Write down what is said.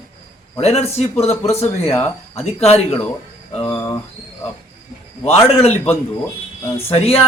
ಹೊಳೆನರಸೀಪುರದ ಪುರಸಭೆಯ ಅಧಿಕಾರಿಗಳು ವಾರ್ಡ್ಗಳಲ್ಲಿ ಬಂದು ಸರಿಯಾದ.